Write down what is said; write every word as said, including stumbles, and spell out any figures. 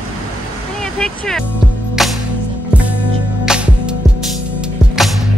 Taking a picture.